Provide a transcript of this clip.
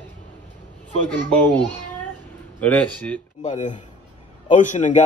Fucking bowl of that shit. I'm about to Ocean and got.